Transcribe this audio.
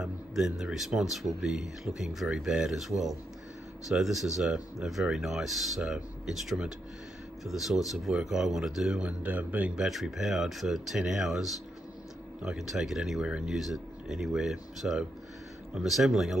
then the response will be looking very bad as well. So this is a very nice instrument for the sorts of work I want to do, and being battery powered for 10 hours, I can take it anywhere and use it anywhere. So I'm assembling a